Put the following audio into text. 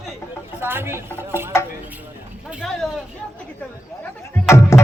Sami. வீரத்துக்கு cell.